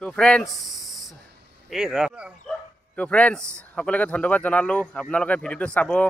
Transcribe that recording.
তো ফ্ৰেণ্ডছ, সকলোকে ধন্যবাদ জনালোঁ। আপোনালোকে ভিডিঅ'টো চাব।